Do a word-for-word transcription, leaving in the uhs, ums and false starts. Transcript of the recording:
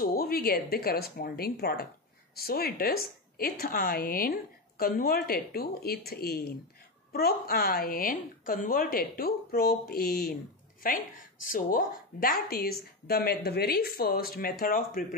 So we get the corresponding product. So it is ethyne converted to ethane, propyne converted to propane. Fine. So that is the, the very first method of preparation.